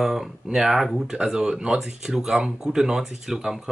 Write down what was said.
Ja gut, also 90 Kilogramm, gute 90 Kilogramm.